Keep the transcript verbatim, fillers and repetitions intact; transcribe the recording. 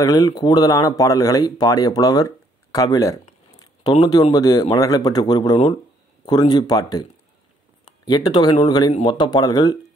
கூடுதலான பாடல்களை பாடிய புலவர் கபிலர். தொண்ணூற்றி ஒன்பது மலர்களை பற்றி குறிப்பிடும் நூல் குறிஞ்சிப்பாட்டு. எட்டு தொகை நூல்களின் மொத்த பாடல்கள்.